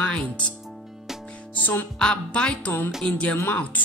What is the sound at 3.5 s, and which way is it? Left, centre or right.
Music, left.